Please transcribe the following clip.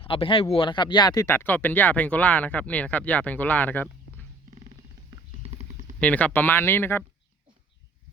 เอาไปให้วัวนะครับหญ้าที่ตัดก็เป็นหญ้าแพงโกล่านะครับนี่นะครับหญ้าแพงโกล่านะครับ นี่นะครับประมาณนี้นะครับ